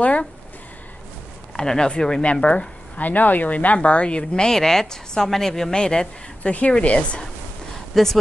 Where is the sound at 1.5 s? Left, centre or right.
Centre.